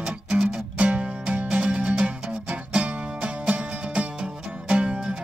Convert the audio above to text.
(no speech)